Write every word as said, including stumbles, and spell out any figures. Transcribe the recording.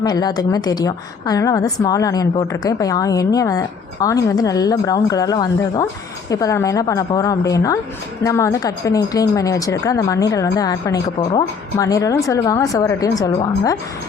எல்லாத்துக்குமே தெரியும். அதனால் வந்து ஸ்மால் ஆனியன் போட்டிருக்கேன். இப்போ எண்ணெயை ஆனியன் வந்து நல்லா ப்ரௌன் கலரில் வந்ததும் இப்போ நம்ம என்ன பண்ண போகிறோம் அப்படின்னா, நம்ம வந்து கட் பண்ணி க்ளீன் பண்ணி வச்சுருக்க அந்த மண்ணீரல் வந்து ஆட் பண்ணிக்க போகிறோம். மண்ணீரலும் சொல்லுவாங்க, சுவரொட்டியும் சொல்லுவாங்க.